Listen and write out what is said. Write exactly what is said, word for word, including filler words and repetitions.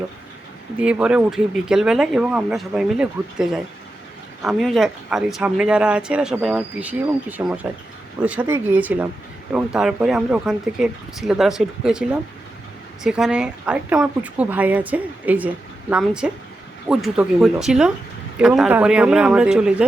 দিয়ে পরে উঠি বিকেলবেলায় এবং আমরা সবাই মিলে ঘুরতে যাই। আমিও যাই, আর এই সামনে যারা আছে এরা সবাই আমার পিসি এবং পিসেমশাই, ওদের সাথেই গিয়েছিলাম। এবং তারপরে আমরা ওখান থেকে শ্রীলেদার্সে ঢুকেছিলাম। সেখানে আরেকটা আমার পুচকু ভাই আছে, এই যে নামছে, ও জুতো কিনলো হচ্ছিল এবং তারপরে আমরা আমাদের চলে যাই।